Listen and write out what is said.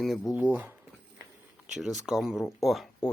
Не було через камеру. О,